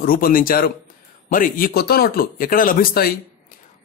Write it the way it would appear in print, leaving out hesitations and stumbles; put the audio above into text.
రూపొందించారు. మరి ఈ కొత్త నోట్లు ఎక్కడ లభిస్తాయి?